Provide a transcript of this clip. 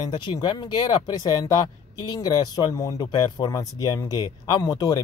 35 AMG rappresenta l'ingresso al mondo performance di AMG. Ha un motore